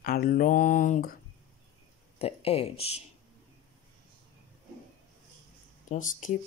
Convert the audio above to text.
along the edge. Just keep